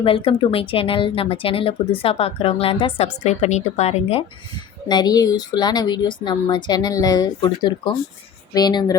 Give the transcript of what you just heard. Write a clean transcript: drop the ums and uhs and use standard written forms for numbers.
Welcome to my channel. நம்ம சேனலில் புதுசாக பார்க்குறவங்களா இருந்தால் சப்ஸ்கிரைப் பண்ணிவிட்டு பாருங்கள். நிறைய யூஸ்ஃபுல்லான வீடியோஸ் நம்ம சேனலில் கொடுத்துருக்கோம். வேணுங்கிற.